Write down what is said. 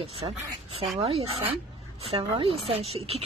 Sen var ya sen, sen var ya sen şu iki.